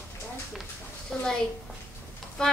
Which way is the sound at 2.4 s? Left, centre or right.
Centre.